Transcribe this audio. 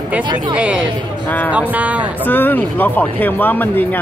S6 Edge กล้องหน้า ซึ่งเราขอเคลมว่ามันดีงาม